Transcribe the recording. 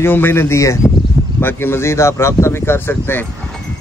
क़य्यूम भाई ने दी है। बाकी मज़ीद आप राब्ता भी कर सकते हैं।